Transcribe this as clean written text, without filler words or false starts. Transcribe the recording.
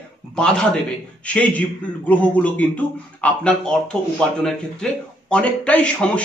বাধা দেবে, সেই গ্রহগুলো কিন্তু আপনার অর্থ উপার্জনের ক্ষেত্রে অনেকটাই সমস্যা।